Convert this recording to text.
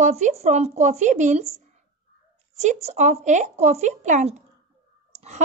Coffee from coffee beans, seeds of a coffee plant.